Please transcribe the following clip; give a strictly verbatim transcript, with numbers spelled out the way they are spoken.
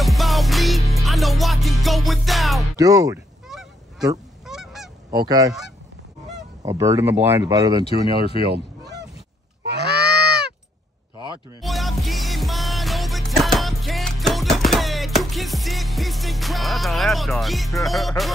About me, I know I can go without. Dude. They're, okay. A bird in the blind is better than two in the other field. Talk to me. Boy, I'm getting mine over time. Can't go to bed. You can sit, piss, and cry. Well, that's how that's done.